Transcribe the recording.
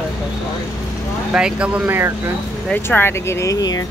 Bank of America. They tried to get in here.